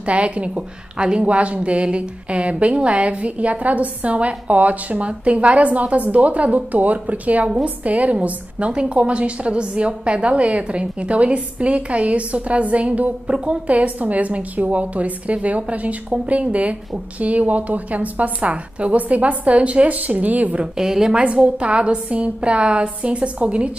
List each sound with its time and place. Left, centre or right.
0.0 s a woman's voice: right
20.7 s a woman's voice: centre
21.2 s a woman's voice: right